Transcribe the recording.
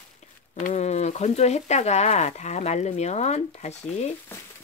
건조했다가 다 마르면 다시.